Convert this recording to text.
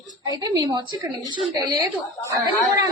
అయితే మేము వచ్చి ఇక్కడ నిల్చుంటే లేదు, అతన్ని కూడా.